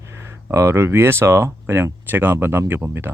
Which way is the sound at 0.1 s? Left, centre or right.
Right.